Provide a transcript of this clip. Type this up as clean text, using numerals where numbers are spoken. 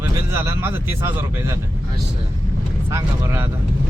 Bill झालं आणि माझं 30,000 रुपये झालं. अच्छा. सांगा बरं आता.